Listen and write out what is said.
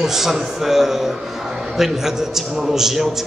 خصوصا في ظل هذه التكنولوجيا.